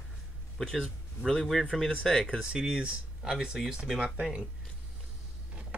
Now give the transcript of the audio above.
Which is really weird for me to say, because CDs obviously used to be my thing.